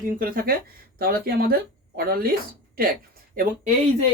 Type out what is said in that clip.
করে থাকে, তাহলে কি আমাদের order list tag. এবং এই যে